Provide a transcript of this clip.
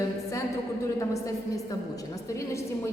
Центру культури та мистецтв міста Буча, на сторіночці.